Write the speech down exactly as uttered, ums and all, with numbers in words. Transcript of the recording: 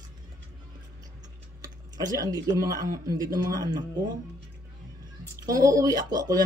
Kasi andito mga, andito mga anak ko. Kung uuwi ako, ako lang.